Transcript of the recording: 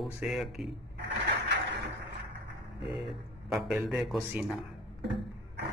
Usé aquí papel de cocina.